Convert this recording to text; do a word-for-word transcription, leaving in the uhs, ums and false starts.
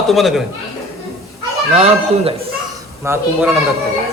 നാത്തൂമ്പ നിൽക്കണേ. നാത്തൂൻ ഗൈസ്, നാത്തൂമ്പോരാണ് നമ്മുടെ.